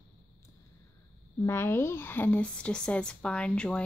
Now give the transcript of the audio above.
May, and this just says find joy